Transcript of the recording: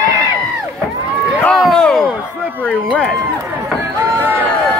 Oh, slippery wet.